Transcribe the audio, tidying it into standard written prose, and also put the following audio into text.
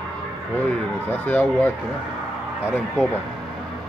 Oye, se hace agua esto, ¿no? Ahora en copa.